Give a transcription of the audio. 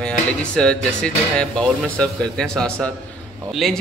ले जी सर, जैसे जो है बाउल में सर्व करते हैं साथ साथ। लें।